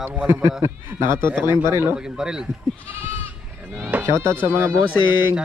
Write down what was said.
Nakatutok lang yung baril, oh. Yung baril. Shoutout sa mga bossing.